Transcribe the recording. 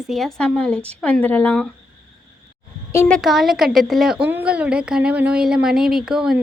ஈஸியாக சமாளித்து வந்துடலாம். இந்த காலகட்டத்தில் உங்களோட கணவனோ இல்லை மனைவிக்கோ.